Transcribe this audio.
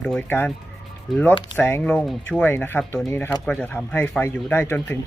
โดยการ ลดแสงลงช่วยนะครับ ตัวนี้นะครับก็จะทำให้ไฟอยู่ได้จนถึง